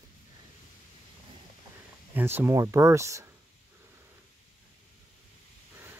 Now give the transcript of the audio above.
And some more bursts.